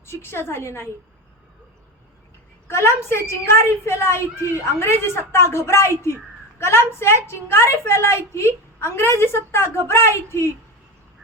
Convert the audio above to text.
शिक्षा झाली नाही. कलम से चिंगारी फैलाई थी, अंग्रेजी सत्ता घबराई थी. कलम से चिंगारी फैलाई थी, अंग्रेजी सत्ता घबराई थी.